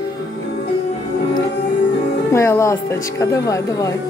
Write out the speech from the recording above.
Моя ласточка, давай, давай.